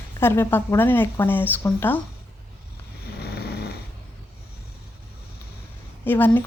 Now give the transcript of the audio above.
కరివేపాకు కూడా నేను ఎక్కువనే వేసుకుంటా. ఇవన్నీ.